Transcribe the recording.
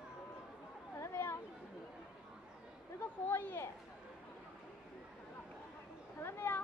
看到没有？这是荷叶，看到没有？